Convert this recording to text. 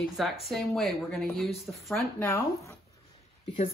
The exact same way, we're gonna use the front now because